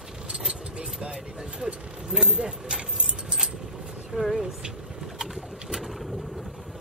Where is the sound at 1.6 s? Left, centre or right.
Centre.